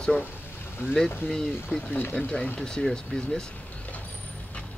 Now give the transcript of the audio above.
So let me quickly enter into serious business.